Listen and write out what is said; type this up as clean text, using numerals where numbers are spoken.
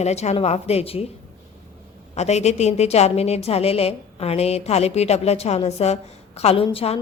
याला छान वाफ द्यायची. आता इथे 3 ते 4 मिनिट झालेले आहे आणि थालीपीठ आपलं छान असं खालून छान.